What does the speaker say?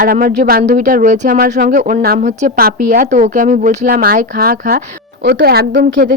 আর আমার যে বান্ধবীটা রয়েছে আমার সঙ্গে, ওর নাম হচ্ছে পাপিয়া। তো ওকে আমি বলছিলাম আয় খা খা, ও তো একদম খেতে।